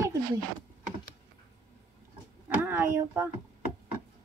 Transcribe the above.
Good boy. Ah, ayaw pa.